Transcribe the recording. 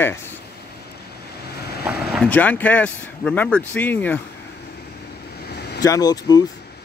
And John Cass remembered seeing John Wilkes Booth.